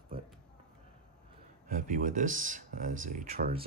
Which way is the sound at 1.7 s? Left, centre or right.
Right.